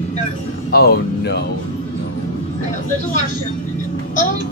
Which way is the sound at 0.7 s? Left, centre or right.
Left.